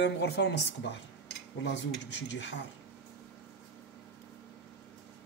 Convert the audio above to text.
مغرفه ونص كبار ولا زوج باش يجي حار.